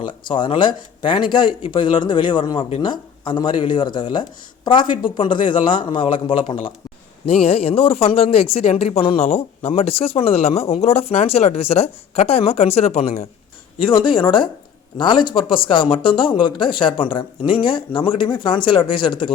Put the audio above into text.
So அதனால் பேனிக்காக இப்போ இதிலேருந்து வெளியே வரணும் அப்படின்னா அந்த மாதிரி வெளியே வர தேவையில்லை. ப்ராஃபிட் புக் பண்ணுறது இதெல்லாம் நம்ம வழக்கம் போல் பண்ணலாம். நீங்கள் எந்த ஒரு ஃபண்ட்லேருந்து எக்ஸிட் என்ட்ரி பண்ணணும்னாலும் நம்ம டிஸ்கஸ் பண்ணது இல்லாமல் உங்களோட ஃபினான்ஷியல் அட்வைசரை கட்டாயமாக கன்சிடர் பண்ணுங்கள். இது வந்து என்னோட நாலேஜ் பர்பஸ்க்காக மட்டும்தான் உங்கள்கிட்ட ஷேர் பண்ணுறேன். நீங்கள் நம்மக்கிட்டையுமே ஃபினான்ஷியல் அட்வைஸ் எடுத்துக்கலாம்.